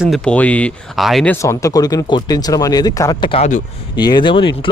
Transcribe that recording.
పోయి ఆయనే సొంత కొడుకుని కొట్టించడం అనేది కరెక్ట్ కాదు. ఏదేమైనా ఇంట్లో.